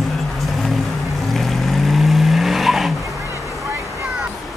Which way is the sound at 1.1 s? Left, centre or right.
Centre.